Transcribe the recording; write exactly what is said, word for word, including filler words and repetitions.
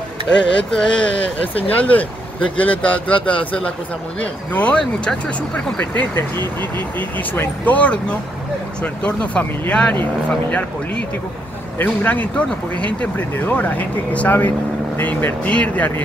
Eh, esto es, es señal de, de que él está, trata de hacer las cosas muy bien. No, el muchacho es súper competente y, y, y, y su entorno, su entorno familiar y familiar político, es un gran entorno porque es gente emprendedora, gente que sabe de invertir, de arriesgar.